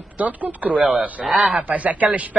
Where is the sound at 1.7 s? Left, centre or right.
Right.